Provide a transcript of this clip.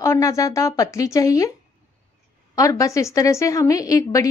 और ना ज़्यादा पतली चाहिए। और बस इस तरह से हमें एक बड़ी